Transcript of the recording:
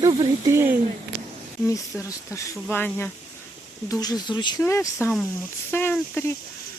Добрий день! Місце розташування дуже зручне в самому центрі.